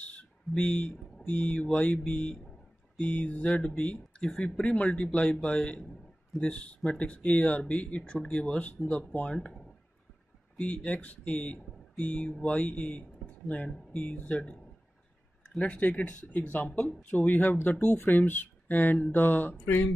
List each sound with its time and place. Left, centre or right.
0.0 s a sound: left
1.2 s speech: left
3.0 s speech: left
8.7 s speech: centre
10.6 s speech: centre
17.9 s speech: left